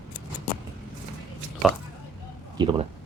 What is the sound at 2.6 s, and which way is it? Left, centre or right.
Speech, centre.